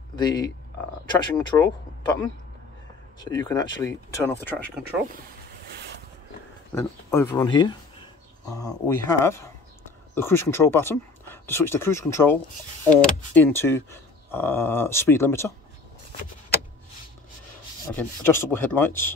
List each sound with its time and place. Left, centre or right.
0.1 s speech: centre
3.2 s speech: centre
6.7 s speech: centre
17.9 s speech: centre